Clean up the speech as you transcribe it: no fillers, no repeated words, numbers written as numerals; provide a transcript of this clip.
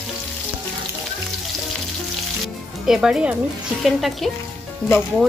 এবারে আমি চিকেনটাকে লবণ।